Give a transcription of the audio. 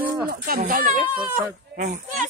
夠唔夠力啊？